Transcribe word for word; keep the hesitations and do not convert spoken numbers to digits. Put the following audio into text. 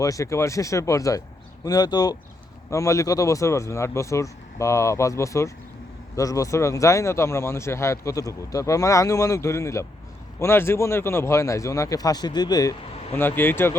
বয়স একেবারে শেষের পর্যায়ে, উনি হয়তো নর্মালি কত বছর বাঁচবেন, আট বছর বা পাঁচ বছর, দশ বছর, এখন জানি না তো আমরা মানুষের হায়াত কতটুকু। তারপর মানে আনুমানিক ধরে নিলাম ওনার জীবনের কোনো ভয় নাই যে ওনাকে ফাঁসি দিবে, ওনাকে এইটা।